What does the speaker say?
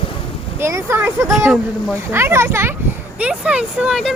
Deniz sancısı da yok. Kendini manken. Arkadaşlar, deniz sancısı vardı.